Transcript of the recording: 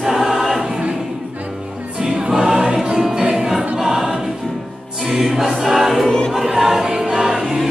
Tsy mba.